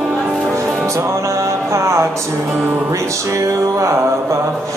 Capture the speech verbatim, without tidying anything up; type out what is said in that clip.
Torn apart to reach you above.